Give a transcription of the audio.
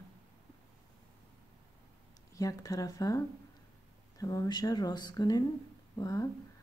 یک طرفه تمامش راست کنین و.